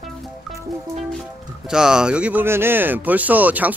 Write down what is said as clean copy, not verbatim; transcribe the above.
자, 여기 보면은 벌써 장수.